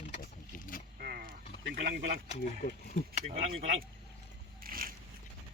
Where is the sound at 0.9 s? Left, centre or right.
Right.